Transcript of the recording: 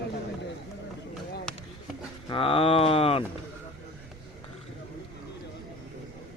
Khan.